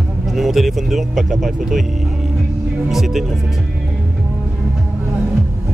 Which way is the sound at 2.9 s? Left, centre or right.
Centre.